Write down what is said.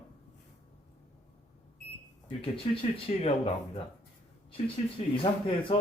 이렇게 777이라고 나옵니다. 777 이 상태에서.